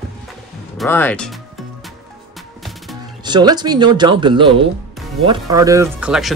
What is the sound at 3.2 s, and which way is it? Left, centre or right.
Speech, centre.